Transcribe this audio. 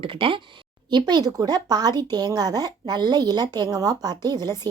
போட்டுக்கிட்டேன். இப்போ இது கூட பாதி தேங்காவை நல்ல இள தேங்காவாக பார்த்து இதில்.